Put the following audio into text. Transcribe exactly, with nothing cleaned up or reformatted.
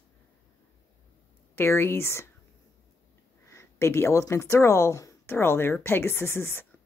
Fairies, baby elephants, they're all, they're all there. Pegasuses.